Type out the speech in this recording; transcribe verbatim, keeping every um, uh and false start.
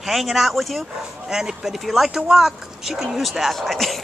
Hanging out with you. And if, but if you like to walk, she can use that, I think.